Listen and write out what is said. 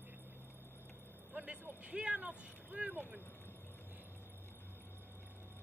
Von des Okeanos Strömungen.